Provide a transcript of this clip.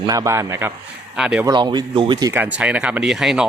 หน้าบ้านนะครับเดี๋ยวมาลองดูวิธีการใช้นะครับอันนี้ให้น้อง